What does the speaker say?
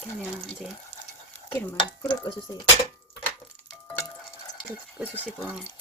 이렇게 하면 이제 기름을 불을 꺼주세요. 불을 꺼주시고.